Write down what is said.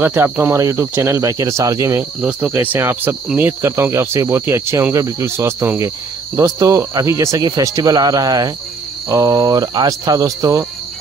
स्वागत है आपका हमारा YouTube channel biker SRJ में। दोस्तों कैसे हैं आप सब? उम्मीद करता हूं कि आप सब बहुत ही अच्छे होंगे, बिल्कुल स्वस्थ होंगे। दोस्तों अभी जैसा कि फेस्टिवल आ रहा है और आज था दोस्तों।